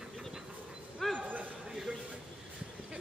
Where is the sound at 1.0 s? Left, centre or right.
Centre.